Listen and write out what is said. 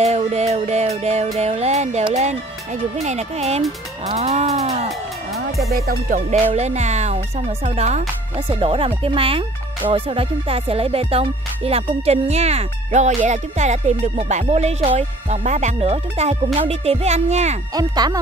Đều đều đều đều đều lên, đều lên. Hãy dùng cái này nè các em. Đó, cho bê tông trộn đều lên nào. Xong rồi sau đó nó sẽ đổ ra một cái máng. Rồi sau đó chúng ta sẽ lấy bê tông đi làm công trình nha. Rồi vậy là chúng ta đã tìm được một bạn Polly rồi. Còn ba bạn nữa chúng ta hãy cùng nhau đi tìm với anh nha. Em cảm ơn.